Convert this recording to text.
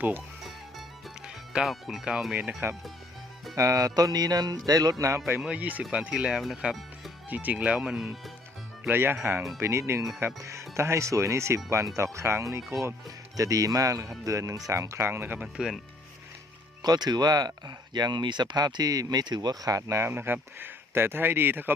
ปลูก9คูณ9เมตรนะครับ ต้นนี้นั้นได้รดน้ำไปเมื่อ 20 วันที่แล้วนะครับ จริงๆแล้วมัน ระยะห่างไปนิดนึงนะครับ ถ้าให้สวยนี่ 10 วันต่อครั้งนี่ก็จะดีมากนะครับ เดือนหนึ่ง3ครั้งนะครับเพื่อนๆก็ถือว่ายังมีสภาพที่ไม่ถือว่าขาดน้ำนะครับ แต่ถ้าให้ดีถ้าเขา